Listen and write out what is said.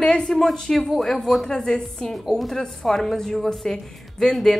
Por esse motivo, eu vou trazer sim outras formas de você vender.